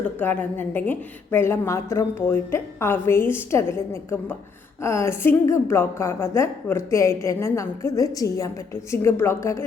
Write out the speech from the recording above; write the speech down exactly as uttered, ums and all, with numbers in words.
കൊടുക്കുകയാണെന്നുണ്ടെങ്കിൽ വെള്ളം മാത്രം പോയിട്ട് ആ വേസ്റ്റ് അതിൽ നിൽക്കുമ്പോൾ സിങ്ക് ബ്ലോക്ക് ആവാതെ വൃത്തിയായിട്ട് തന്നെ നമുക്കിത് ചെയ്യാൻ പറ്റും. Sink block.